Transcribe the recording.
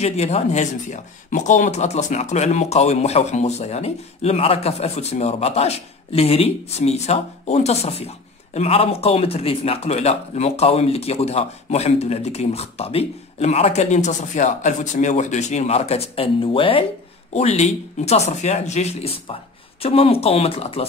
ديالها انهزم فيها. مقاومة الأطلس نعقلوا على المقاوم محاو حمو الزياني، المعركة في 1914 الهري سميتها وانتصر فيها. المعركة مقاومة الريف نعقلوا على المقاوم اللي كيقودها محمد بن عبد الكريم الخطابي. المعركة اللي انتصر فيها 1921 معركة النوال واللي انتصر فيها الجيش الاسباني. ثم مقاومة الأطلس.